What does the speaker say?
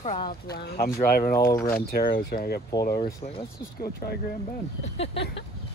Problem. I'm driving all over Ontario trying to get pulled over. So like, let's just go try Grand Bend.